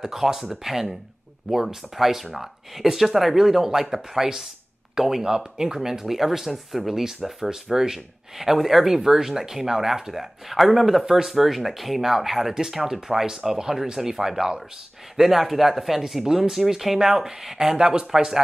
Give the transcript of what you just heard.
The cost of the pen warrants the price or not. It's just that I really don't like the price going up incrementally ever since the release of the first version, and with every version that came out after that. I remember the first version that came out had a discounted price of $175. Then after that, the Fantasy Bloom series came out, and that was priced at